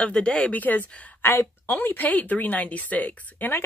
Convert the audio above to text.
of the day because I only paid $3.96 and I